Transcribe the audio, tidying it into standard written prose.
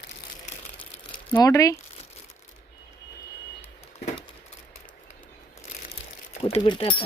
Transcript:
ನೋಡ್ರಿ, ಕೂತು ಬಿಡ್ತಪ್ಪ.